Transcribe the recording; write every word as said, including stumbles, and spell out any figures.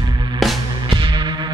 (no speech)